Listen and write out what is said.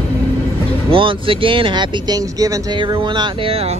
Once again, happy Thanksgiving to everyone out there. I